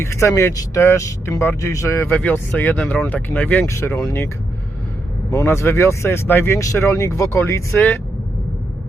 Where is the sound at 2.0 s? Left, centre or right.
Left.